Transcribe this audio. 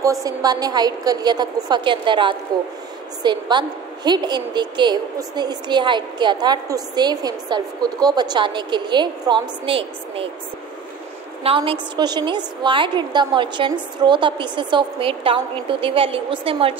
को सिंदबाद ने हाइड कर लिया था गुफा के अंदर रात को। Sinbad hid in the cave, उसने इसलिए हाइड किया था to save himself, खुद को बचाने के लिए, from snakes. Now next question is, why did the merchants throw the pieces of meat down into the valley? उसने।